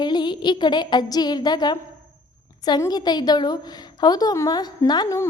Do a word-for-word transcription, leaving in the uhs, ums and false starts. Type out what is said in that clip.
ಹೇಳಿ ಈ ಕಡೆ ಅಜ್ಜಿ ಹೇಳಿದಾಗ ಸಂಗೀತ ಇದ್ದವಳು, ಹೌದು ಅಮ್ಮ, ನಾನು.